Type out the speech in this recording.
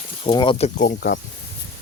กงเอาแต่กงกลับ